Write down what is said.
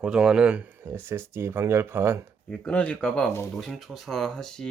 고정하는 SSD 방열판, 이게 끊어질까봐 막 노심초사.